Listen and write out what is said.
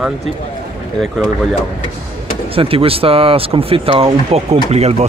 Avanti ed è quello che vogliamo. Senti, questa sconfitta un po' complica il vostro